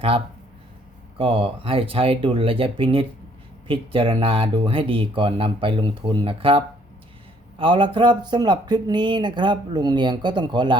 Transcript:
ครับ ก็ให้ใช้ดุลยพินิจพิจารณาดูให้ดีก่อนนำไปลงทุนนะครับ เอาละครับสำหรับคลิปนี้นะครับ ลุงเนียงก็ต้องขอลา